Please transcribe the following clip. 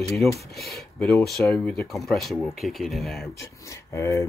enough, but also the compressor will kick in and out.